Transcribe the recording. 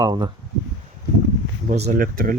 Плавно. Без електроліту.